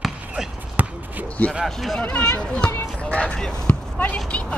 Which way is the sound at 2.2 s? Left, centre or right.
Left.